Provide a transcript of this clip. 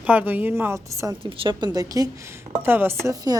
Pardon, 26 santim çapındaki tavası. Fiyatı.